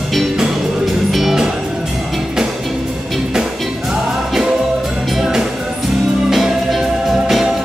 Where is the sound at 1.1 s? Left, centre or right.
Centre.